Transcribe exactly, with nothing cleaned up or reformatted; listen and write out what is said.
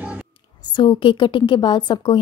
सो cake cutting के बाद सबको।